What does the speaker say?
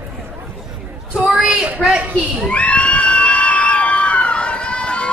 Tori Retke.